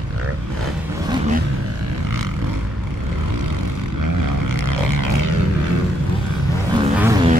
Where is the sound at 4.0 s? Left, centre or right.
Right.